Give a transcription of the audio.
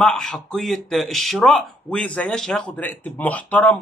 مع احقية الشراء، وزياش هياخد راتب محترم.